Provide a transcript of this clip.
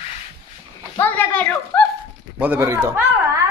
Voz de perro. Voz de perrito.